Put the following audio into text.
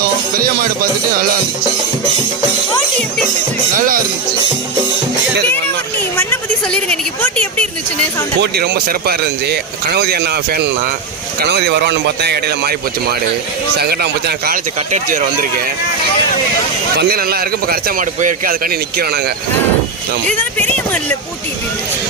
பெரிய மாடு பார்த்துட்டு நல்லா இருந்துச்சு. போட்டி எப்படி இருந்துச்சு? நல்லா இருந்துச்சு. பேராவூரணி மண்ணை பத்தி சொல்லிருங்க, இன்னைக்கு போட்டி எப்படி இருந்துச்சுன்னு சவுண்டா. போட்டி ரொம்ப சிறப்பாக இருந்துச்சு. கணபதி அண்ணா ஃபேன்னா கணபதி வருவான்னு பார்த்தேன், இடையில மாறி போச்சு மாடு. சங்கடம் போச்சு. நான் காலேஜ் கட்டடிச்சு வேறு வந்திருக்கேன். பந்தயம் நல்லா இருக்கு. இப்போ கரைச்சா மாடு போயிருக்கு, அதுக்காண்டி நிற்கிறோம் நாங்கள். ஆமாம். இதுதானே பெரிய மாடுல போட்டி எப்படி இருந்துச்சு?